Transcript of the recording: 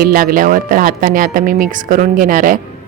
लागल्यावर. तर हाताने आता मी मिक्स करून घेणार आहे.